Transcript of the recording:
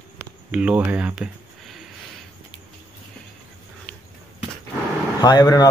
लो है यहाँ पे। Hi everyone.